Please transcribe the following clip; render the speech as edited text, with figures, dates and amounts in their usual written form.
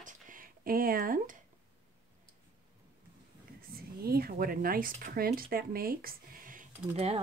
And see what a nice print that makes. And then